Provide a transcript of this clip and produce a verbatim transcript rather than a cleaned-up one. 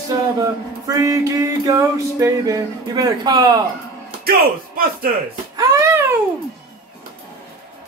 Of a freaky ghost, baby, you better call Ghostbusters! Ow!